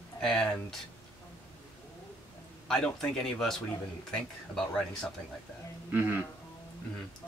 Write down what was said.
And I don't think any of us would even think about writing something like that. Mm-hmm. Mm-hmm.